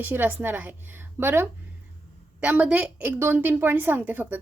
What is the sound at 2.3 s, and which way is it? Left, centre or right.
A woman's voice, right.